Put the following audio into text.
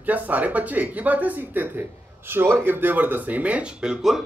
क्या सारे बच्चे एक ही बातें सीखते थे? Sure, if they were the same age, बिल्कुल।